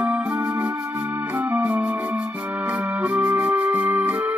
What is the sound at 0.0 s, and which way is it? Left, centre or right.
Music, right.